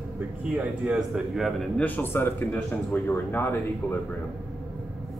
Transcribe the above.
The key idea is that you have an initial set of conditions where you are not at equilibrium.